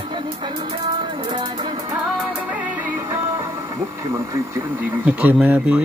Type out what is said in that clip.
मुख्यमंत्री चिरंजीवी। देखिए मैं अभी।